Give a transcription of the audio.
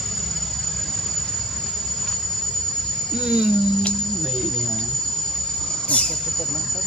ដេកនេះហា។